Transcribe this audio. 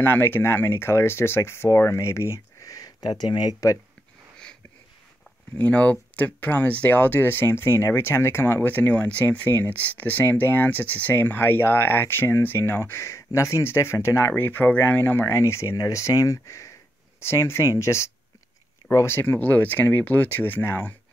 Not making that many colors. There's like four maybe that they make, but you know, the problem is they all do the same thing. Every time they come out with a new one, same thing. It's the same dance, it's the same hiya actions, you know. Nothing's different. They're not reprogramming them or anything. They're the same thing, just RoboSapien Blue. It's going to be Bluetooth now.